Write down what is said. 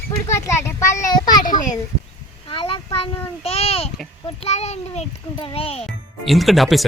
ఇప్పుడు కొట్లాటే పని లేదు పాట లేదు. వాళ్ళకి పని ఉంటే కొట్లాడండి పెట్టుకుంటారే. ఎందుకంటే ఆపేశారు?